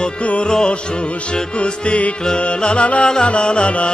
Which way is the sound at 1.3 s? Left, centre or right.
Left.